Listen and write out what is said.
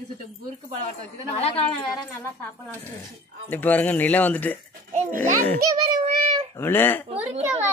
மழை காலம் வேற, நல்லா சாப்பிடலாம் வச்சு. இப்போ பாருங்க, நிலா வந்துட்டு. அவளே.